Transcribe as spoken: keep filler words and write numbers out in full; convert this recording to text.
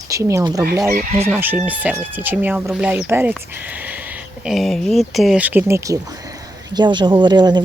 Чим я обробляю, ну, з нашої місцевості, чим я обробляю перець від шкідників. Я вже говорила не